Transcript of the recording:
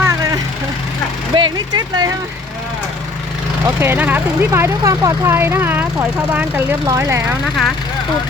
มากเลยนะ เบรกนี่จึ๊ดเลยใช่ไหม โอเคนะคะ ถึงที่หมายด้วยความปลอดภัยนะคะ ถอยเข้าบ้านกันเรียบร้อยแล้วนะคะตูด